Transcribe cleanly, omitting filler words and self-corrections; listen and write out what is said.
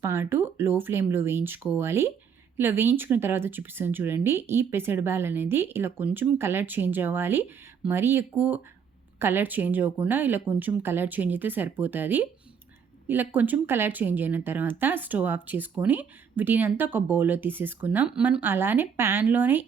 పాటు లో ఫ్లేమ్లో వేయించుకోవాలి. ఇలా వేయించుకున్న తర్వాత చూపిస్తాను చూడండి. ఈ పెసరబ్యాలు అనేది ఇలా కొంచెం కలర్ చేంజ్ అవ్వాలి. మరీ ఎక్కువ కలర్ చేంజ్ అవ్వకుండా ఇలా కొంచెం కలర్ చేంజ్ అయితే సరిపోతుంది. ఇలా కొంచెం కలర్ చేంజ్ అయిన తర్వాత స్టవ్ ఆఫ్ చేసుకొని వీటిని అంతా ఒక బౌల్లో తీసేసుకుందాం. మనం అలానే ప్యాన్లోనే.